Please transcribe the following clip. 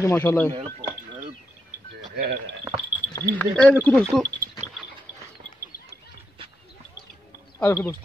ماشاءاللہ۔ ایہہ ویکھو دوستو، آ ویکھو دوستو۔